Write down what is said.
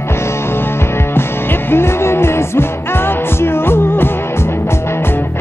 If living is without you.